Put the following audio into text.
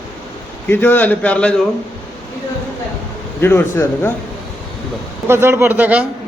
किती दिवस झाले पॅरलाइज होऊन? 1.5 वर्ष झालं का? बरं. जड पडतं का?